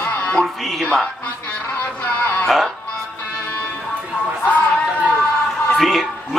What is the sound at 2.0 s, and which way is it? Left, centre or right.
Music, left.